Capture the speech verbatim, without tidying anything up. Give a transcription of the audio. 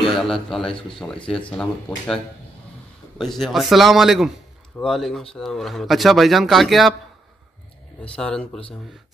अल्लाह ताला इसको सेहत सलामत पहुँचाए। वैसे अस्सलाम वालेकुम। वालेकुम अस्सलाम वरहमतुल्लाह। अच्छा भाईजान, कहाँ के आप? मैं सहारनपुर से हूँ।